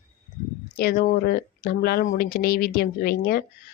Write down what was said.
ஏதோ ஒரு நம்மளால் முடிஞ்ச நெய்வேத்தியம் வைங்க.